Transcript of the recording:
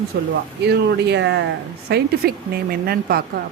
சொல்லுவாள். இதனுடைய scientific name என்னன்னு.